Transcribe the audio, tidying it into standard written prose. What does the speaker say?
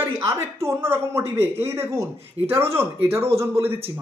আর একটু অন্যরকম মোটিভে, এই দেখুন, এটার ওজন, এটারও ওজন বলে দিচ্ছি।